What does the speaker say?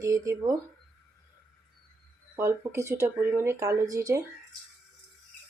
দিয়ে দিব অল্প কিছুটা পরিমাণে কালো জিরে।